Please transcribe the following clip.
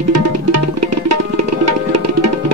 (no speech)